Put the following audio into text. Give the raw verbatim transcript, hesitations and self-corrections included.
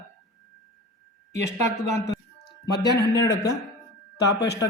ಎಷ್ಟಾಗ್ತದ ಅಂತ, ಮಧ್ಯಾಹ್ನ ಹನ್ನೆರಡಕ್ಕೆ ತಾಪ ಎಷ್ಟಾಗ್ತದೆ?